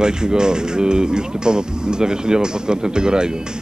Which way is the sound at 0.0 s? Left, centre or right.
Right.